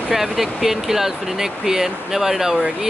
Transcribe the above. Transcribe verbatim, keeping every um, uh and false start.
Try to take painkillers for the neck pain, never did that work.